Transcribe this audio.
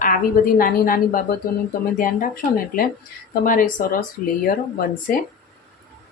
આવી બધી નાની નાની બાબતોનું તમે ધ્યાન રાખશો ને એટલે તમારે સરસ લેયર બનશે.